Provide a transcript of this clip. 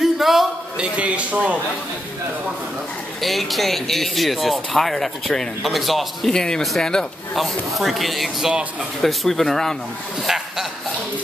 You know. AKA Strong. AKA DC is just tired after training. I'm exhausted. He can't even stand up. I'm freaking exhausted. They're sweeping around him.